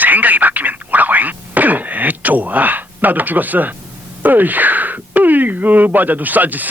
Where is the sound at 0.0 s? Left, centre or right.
Right.